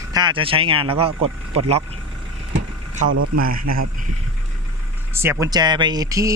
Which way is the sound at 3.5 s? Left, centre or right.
Right.